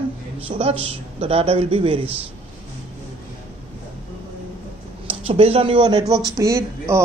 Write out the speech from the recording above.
So that's the data will be varies. So based on your network speed,